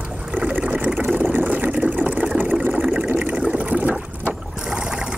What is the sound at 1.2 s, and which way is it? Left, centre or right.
Vehicle, right.